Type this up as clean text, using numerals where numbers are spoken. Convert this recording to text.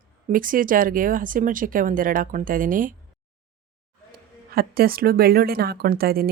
Mixie ಜಾರ್ಗೆ ಹಸಿಮೆಣ್ಸಿನ್ಕಾಯಿ ಒಂದೆರಡು ಹಾಕ್ಕೊಳ್ತಾ ಇದ್ದೀನಿ. 10 ಎಸಳು ಬೆಳ್ಳುಳ್ಳಿನ ಹಾಕ್ಕೊಳ್ತಾ ಇದ್ದೀನಿ.